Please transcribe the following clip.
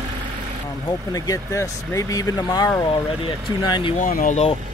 I'm hoping to get this maybe even tomorrow already at 291, although